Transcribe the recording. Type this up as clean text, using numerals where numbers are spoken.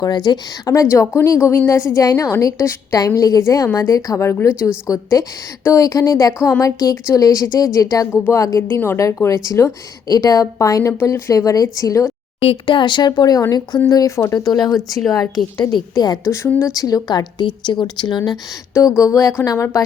করা যায়। আমরা যখনই গোবিন্দাসে যাই না, অনেকটা টাইম লেগে যায় আমাদের খাবারগুলো চুজ করতে। তো এখানে দেখো আমার কেক চলে এসেছে, যেটা গোবো আগের দিন অর্ডার করেছিল। এটা পাইনাপল ফ্লেভারের ছিল। কেকটা আসার পরে অনেকক্ষণ ধরে ফটো তোলা হচ্ছিল, আর কেকটা দেখতে এত সুন্দর ছিল, কাটতে ইচ্ছে করছিল না। তো গোবো এখন আমার পাশে।